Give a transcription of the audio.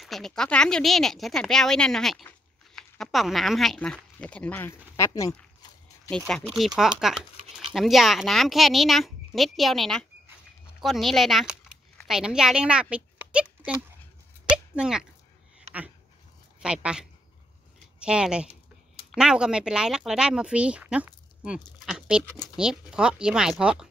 เนี่ยก๊อกน้ำอยู่นี่เนี่ยฉันไปเอาไว้นั่นมาให้ กระป๋องน้ำให้มาเดี๋ยวฉันมาแป๊บหนึ่ง นี่จ้ะวิธีเพาะก็ น้ำยาน้ำแค่นี้นะนิดเดียวเนี่ยนะ ก้นนี้เลยนะ ใส่น้ำยาเลี้ยงรากไปจิ๊ดหนึ่ง จิ๊ดหนึ่งอ่ะ ใส่ไป แช่เลย เน่าก็ไม่เป็นไรลักเราได้มาฟรีเนาะ อ่ะปิดนี่เพาะยี่หมายเพาะ